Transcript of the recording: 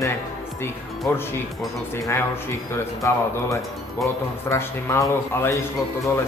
Z tých horších, možno z tých najhorších, ktoré som dával dole. Bolo toho strašne málo, ale išlo to dole.